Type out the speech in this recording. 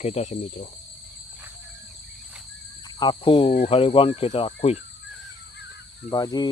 ખેતર છે મિત્રો, આખું હરેગવાન ખેતર આખું ભાજી.